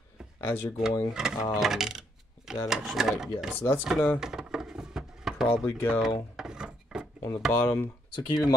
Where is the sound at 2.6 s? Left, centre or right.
Centre.